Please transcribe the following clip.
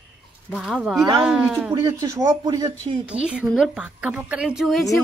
বাবা, লিচু পড়ে যাচ্ছে, সব পড়ে যাচ্ছে। কি সুন্দর পাক্কা পাক্কা লিচু হয়েছে।